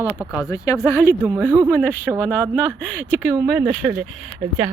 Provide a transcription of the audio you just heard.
Показують. Я взагалі думаю, у мене що, вона одна, тільки у мене, що ли, ця.